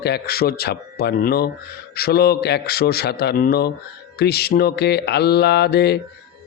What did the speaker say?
156, শ্লোক 157। কৃষ্ণকে আহ্লাদে।